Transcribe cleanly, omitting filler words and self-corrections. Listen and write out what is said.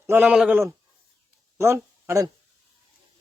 Loan আমার লগে loan, loan আড়েন।